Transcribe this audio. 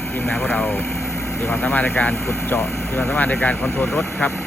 ทีมงานพวกเรา มีความสามารถในการขุดเจาะมีความสามารถในการ control รถครับ